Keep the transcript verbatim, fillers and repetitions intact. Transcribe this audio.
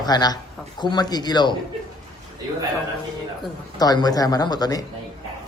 ใครนะ คุมมากี่กิโล ครึ่ง ต่อยมวยไทยมาทั้งหมดตอนนี้